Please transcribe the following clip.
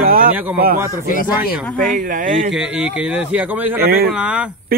Tenía como 4 o 5 años. Y que yo decía, ¿cómo dice la P con la A?